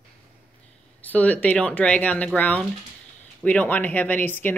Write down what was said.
so that they don't drag on the ground. We don't want to have any skin.